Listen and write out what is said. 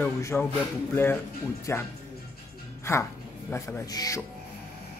Aux gens ou bien pour plaire au diable. Ha, là, ça va être chaud.